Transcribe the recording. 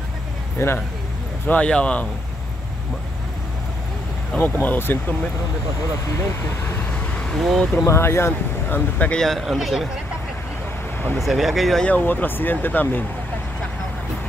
Mira, eso es allá abajo. Estamos como a 200 metros donde pasó el accidente. Hubo otro más allá, donde está aquella, donde se ve aquello allá, hubo otro accidente también.